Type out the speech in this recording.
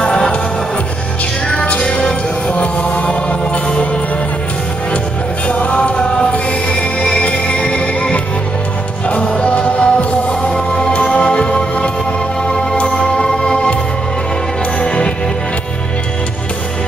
You to the fall. I thought of me above.